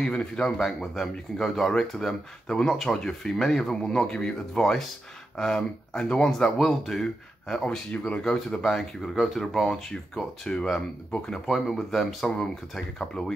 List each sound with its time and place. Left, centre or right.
0.0 s speech: centre
7.9 s speech: left
8.2 s speech: centre
9.1 s speech: centre